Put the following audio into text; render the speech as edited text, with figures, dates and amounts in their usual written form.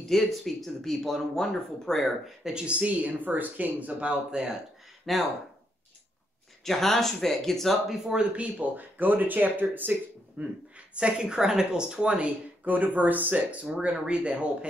Did speak to the people in a wonderful prayer that you see in 1 Kings about that. Now, Jehoshaphat gets up before the people. Go to chapter 6, 2 Chronicles 20, go to verse 6, and we're going to read that whole passage.